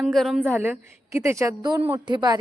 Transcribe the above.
गरम झालं की त्याच्यात दोन मोठे बारीक.